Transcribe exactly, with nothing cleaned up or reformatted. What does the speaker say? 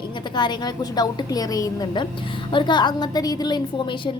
ഇങ്ങനത്തെ കാര്യങ്ങളെക്കുറിച്ച് doubt clear ചെയ്യുന്നുണ്ട്. അവർക്ക് അങ്ങനത്തെ രീതിയിലുള്ള ഇൻഫോർമേഷൻ.